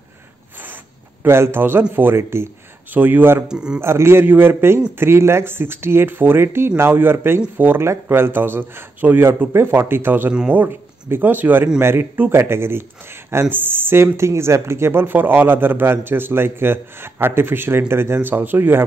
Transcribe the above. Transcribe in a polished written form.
12,480. So you are earlier you were paying 3,68,480, now you are paying 4,12,000. So you have to pay 40,000 more because you are in merit 2 category. And same thing is applicable for all other branches like artificial intelligence also you have.